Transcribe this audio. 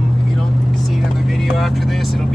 If you don't see another video after this, it'll be